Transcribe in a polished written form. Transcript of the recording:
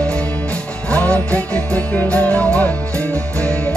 I'll take you quicker than a 1, 2, 3.